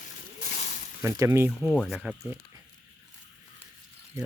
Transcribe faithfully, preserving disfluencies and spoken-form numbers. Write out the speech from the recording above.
มันจะมีหัวนะครับนี่